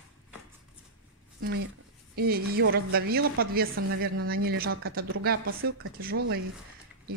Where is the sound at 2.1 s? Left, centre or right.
Right.